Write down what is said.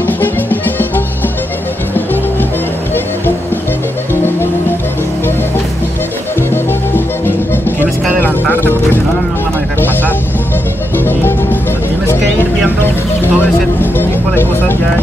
Tienes que adelantarte porque si no, no nos van a dejar pasar. ¿Sí? O sea, tienes que ir viendo todo ese tipo de cosas ya.